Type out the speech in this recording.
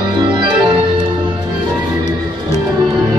(no speech)